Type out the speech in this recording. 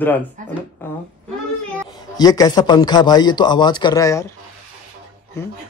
है ना? हाँ। ये कैसा पंखा है भाई, ये तो आवाज कर रहा है यार।